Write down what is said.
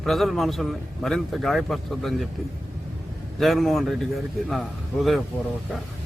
ప్రజల మనసుల్ని మరింత గాయపరచొద్దని చెప్పి జగన్మోహన్ రెడ్డి గారికి నా హృదయపూర్వక.